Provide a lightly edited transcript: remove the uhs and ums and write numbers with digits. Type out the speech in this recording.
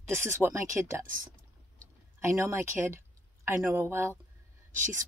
This is what my kid does. I know my kid. I know her well. She's